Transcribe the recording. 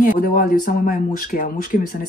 Ovdje u Aldiju samo imaju muške, a muški mi se ne